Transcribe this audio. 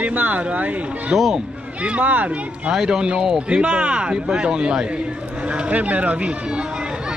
Primaru, aí. Dom. Primaru. I don't know. People don't like. È meraviglia.